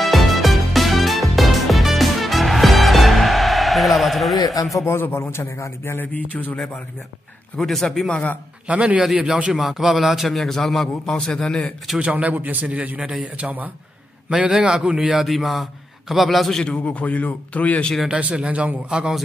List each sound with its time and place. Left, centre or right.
0.0 s music: centre
4.9 s a man's voice: left
6.1 s a sound: left
7.5 s a man's voice: centre
8.1 s speech: left
8.6 s a man's voice: right
9.5 s a man's voice: centre
12.0 s a man's voice: right
14.6 s speech: centre
15.1 s a man's voice: centre
16.6 s speech: left
18.3 s a man's voice: right
18.9 s speech: centre